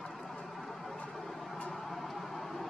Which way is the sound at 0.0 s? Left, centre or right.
Centre.